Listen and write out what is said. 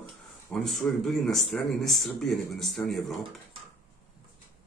Oni su uvek bili na strani ne Srbije, nego na strani Evrope.